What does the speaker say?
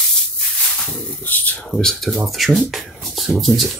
Just obviously took off the shrink. Let's see what's inside.